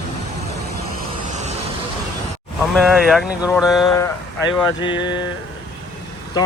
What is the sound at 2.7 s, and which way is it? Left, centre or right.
Speech, centre.